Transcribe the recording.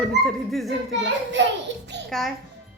कोणीतरी दिसेल तिला. काय?